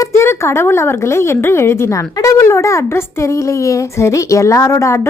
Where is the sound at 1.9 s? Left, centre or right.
Left.